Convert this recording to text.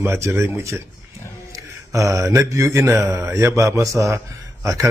Almajirai muke. Na biyu, ina yaba masa akan.